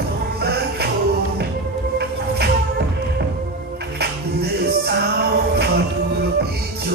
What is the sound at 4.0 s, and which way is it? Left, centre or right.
Music, right.